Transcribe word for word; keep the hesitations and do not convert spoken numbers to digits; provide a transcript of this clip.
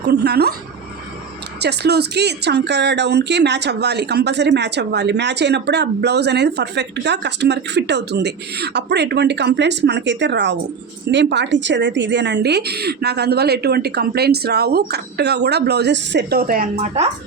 అనుకుంటున్నాను. చెస్ట్ లూజ్కి చంక డౌన్కి మ్యాచ్ అవ్వాలి, కంపల్సరీ మ్యాచ్ అవ్వాలి. మ్యాచ్ అయినప్పుడే ఆ బ్లౌజ్ అనేది పర్ఫెక్ట్గా కస్టమర్కి ఫిట్ అవుతుంది. అప్పుడు ఎటువంటి కంప్లైంట్స్ మనకైతే రావు. నేను పాటించేదైతే ఇదేనండి. నాకు అందువల్ల ఎటువంటి కంప్లైంట్స్ రావు. కరెక్ట్గా కూడా బ్లౌజెస్ సెట్ అవుతాయి అన్నమాట.